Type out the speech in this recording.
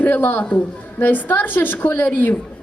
Крилату, найстарших школярів.